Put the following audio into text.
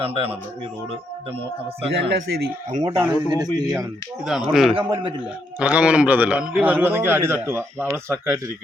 കണ്ടാണല്ലോ ഈ റോഡിന്റെ അവസ്ഥ. ഇതല്ല സ്ഥിതി, അങ്ങോട്ടാണ് ഇതിന്റെ സ്ഥിതി കാണുന്നത്. ഇതാണ്. അങ്ങോട്ട് നടക്കാൻ പോലും പറ്റില്ല. നടക്കാൻ പോലും പറ്റത്തില്ല. വണ്ടി വരുവാണെങ്കിൽ അടി തട്ടുക, അവിടെ സ്ട്രക്കായിട്ടിരിക്കും.